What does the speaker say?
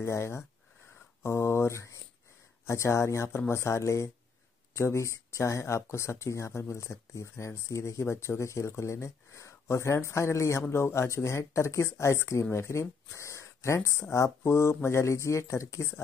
जाएगा। और अचार, यहाँ पर मसाले, जो भी चाहे आपको सब चीज़ यहाँ पर मिल सकती है। फ्रेंड्स ये देखिए बच्चों के खेल को लेने। और फ्रेंड्स फाइनली हम लोग आ चुके हैं Turkish ice cream में। फिर फ्रेंड्स आप मज़ा लीजिए टर्किश।